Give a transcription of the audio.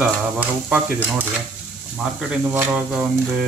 ಬರೋ ಉಪ್ಪು ಹಾಕಿದೆ ನೋಡಿ. ಮಾರ್ಕೆಟಿಂದ ಬರುವಾಗ ಒಂದು.